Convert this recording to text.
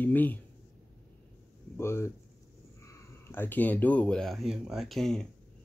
Me. But I can't do it without him. I can't.